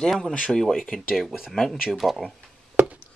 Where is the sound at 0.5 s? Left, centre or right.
Centre.